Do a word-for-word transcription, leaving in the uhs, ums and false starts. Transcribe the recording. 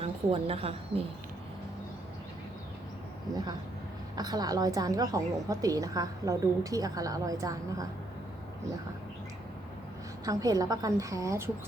างควรนะคะ นี่ เห็นไหมคะ อักขระรอยจานก็ของหลวงพ่อตีนะคะ เราดูที่อักขระรอยจานนะคะ เห็นไหมคะ ทางเพจรับประกันแท้ทุก